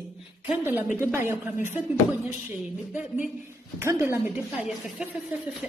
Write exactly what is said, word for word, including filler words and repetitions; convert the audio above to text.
Candle a mede baeɛ koraa, memfa bi mpo nyɛ hwee. Mebɛ me candle a mede baeɛ fɛfɛfɛfɛfɛ.